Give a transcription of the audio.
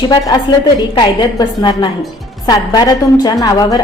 नशिबात असलं तरी कायद्यात बसणार नाही. सातबारा तुमच्या नावावर.